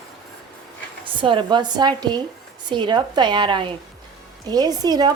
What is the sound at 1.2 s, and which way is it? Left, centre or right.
A woman's voice, centre.